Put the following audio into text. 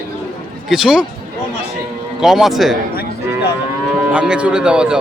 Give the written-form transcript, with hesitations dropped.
কিছু কম আছে, ভাঙে চুরে দেওয়া যাবে।